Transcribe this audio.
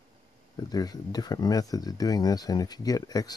There's different methods of doing this, and if you get X